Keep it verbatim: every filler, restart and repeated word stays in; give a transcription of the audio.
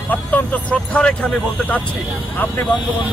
অত্যন্ত শ্রদ্ধা রেখে আমি বলতে চাচ্ছি, আপনি বঙ্গবন্ধু।